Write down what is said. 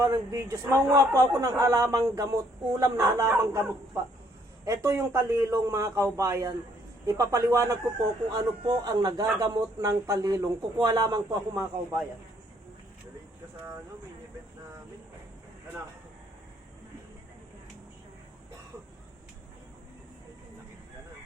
Ng videos. Manguha po ako ng halamang gamot, ulam na halamang gamot pa. Ito yung talilong, mga kaubayan. Ipapaliwanag ko po kung ano po ang nagagamot ng talilong. Kukuha lamang po ako, mga kaubayan. Late ka sa ano, main event namin. Ano? Sakit ka na.